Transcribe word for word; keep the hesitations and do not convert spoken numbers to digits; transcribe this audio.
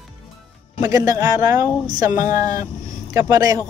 Magandang araw sa mga kapareho.